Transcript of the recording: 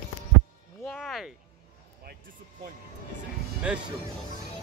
Why? My disappointment is immeasurable.